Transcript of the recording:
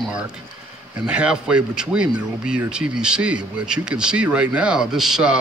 Mark, and halfway between there will be your TDC, which you can see right now. This